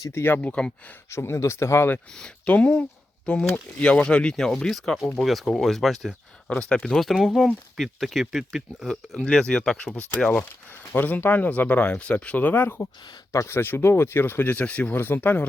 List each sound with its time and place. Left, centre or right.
0.1 s speech: left
1.1 s speech: left
2.1 s speech: centre
6.5 s speech: centre
8.9 s speech: centre
9.9 s speech: left
13.3 s speech: left
14.9 s speech: left